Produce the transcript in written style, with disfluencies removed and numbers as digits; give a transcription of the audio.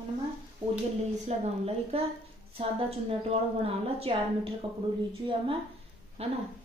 और ये लेस लगाऊंगा एक सादा चुन्नट वाला बनाऊंगा, 4 मीटर कपड़ो लीचू या मैं, है ना।